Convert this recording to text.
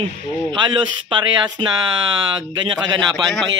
Oo. Halos parehas na ganyan kaganapan.